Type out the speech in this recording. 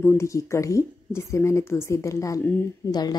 बूंदी की कढ़ी, जिससे मैंने तुलसी दल डाल।